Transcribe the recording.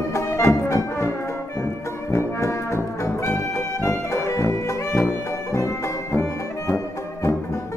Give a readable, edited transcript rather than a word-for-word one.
(no speech)